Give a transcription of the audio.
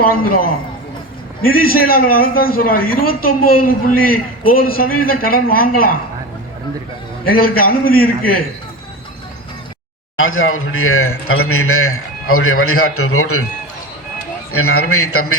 வாங்குறோம். நிதி செயலாளர் அதைத்தான் சொல்றாரு, 29.1% கடன் வாங்கலாம், எங்களுக்கு அனுமதி இருக்கு. ராஜா அவர்களுடைய தலைமையில அவருடைய வழிகாட்டுதலோடு என் அருமை தம்பி.